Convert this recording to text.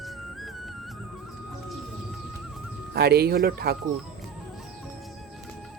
আর এই হলো ঠাকুর।